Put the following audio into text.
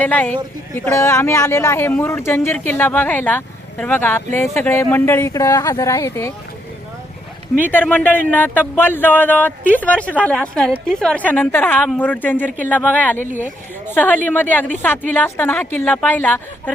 आहे. इकडं आम्ही आलेलो आहे मुरुड जंजिरा किल्ला बघायला. तर बघा, आपले सगळे मंडळी इकडं हजर आहे ते. मी तर मंडळींना तब्बल जवळजवळ 30 वर्ष झाले असणार आहे. 30 वर्षानंतर हा मुरुड जंजिरा किल्ला बघायला आलेली आहे. सहलीमध्ये अगदी सातवीला असताना हा किल्ला पाहिला तर.